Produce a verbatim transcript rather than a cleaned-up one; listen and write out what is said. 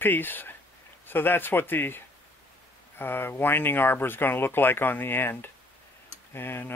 Piece. So that's what the uh, winding arbor is gonna look like on the end. And